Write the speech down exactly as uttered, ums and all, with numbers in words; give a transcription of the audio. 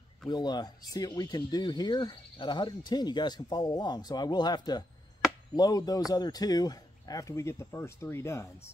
We'll uh, see what we can do here at a hundred and ten. You guys can follow along. So I will have to load those other two after we get the first three done.